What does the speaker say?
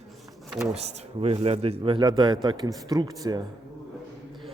Ось виглядає так інструкція.